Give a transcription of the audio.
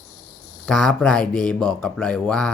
กราฟราย day บอกกับเราว่า